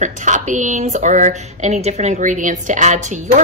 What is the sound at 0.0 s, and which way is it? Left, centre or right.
Speech, right.